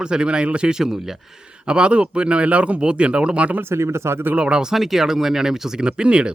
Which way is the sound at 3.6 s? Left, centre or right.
Right.